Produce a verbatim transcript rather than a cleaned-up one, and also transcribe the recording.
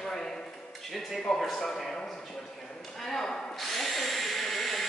Right. She didn't take all her stuffed animals when she went to Canada? I know. I asked her if she was gonna bring them.